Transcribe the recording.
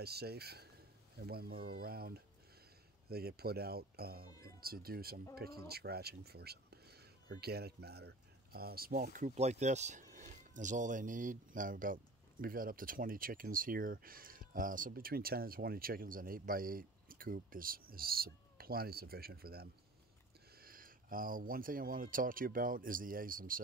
Safe, and when we're around, they get put out to do some picking and scratching for some organic matter. Small coop like this is all they need. We've got up to 20 chickens here, so between 10 and 20 chickens, an 8x8 coop is plenty sufficient for them. One thing I want to talk to you about is the eggs themselves.